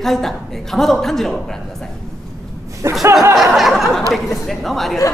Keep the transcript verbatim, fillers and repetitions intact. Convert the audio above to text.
書いた、えー、かまど炭治郎をご覧ください。完璧ですね。どうもありがとう。